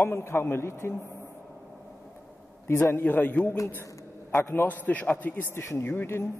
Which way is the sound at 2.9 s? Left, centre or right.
Left.